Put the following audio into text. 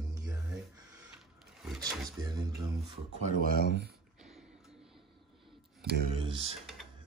Which has been in bloom for quite a while. There is